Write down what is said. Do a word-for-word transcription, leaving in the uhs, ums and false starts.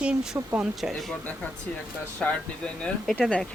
তিনশো পঞ্চাশ। এরপর দেখাচ্ছি একটা শার্ট ডিজাইনের। এটা দেখেন।